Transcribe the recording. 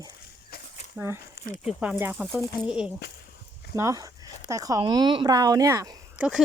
นะนี่คือความยาวของต้นแค่นี้เอง เนาะแต่ของเราเนี่ยก็คือ